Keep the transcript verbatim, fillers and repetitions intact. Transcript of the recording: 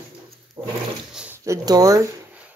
The door.